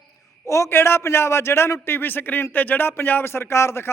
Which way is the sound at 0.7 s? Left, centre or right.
Left.